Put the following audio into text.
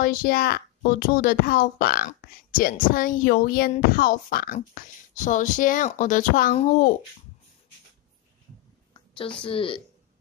一下我住的套房，简称油烟套房。首先，我的窗户就是。